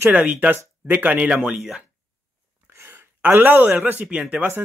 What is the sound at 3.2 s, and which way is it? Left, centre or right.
Speech, right.